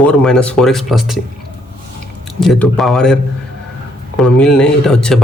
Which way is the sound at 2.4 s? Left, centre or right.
Centre.